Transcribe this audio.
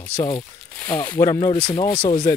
So what I'm noticing also is that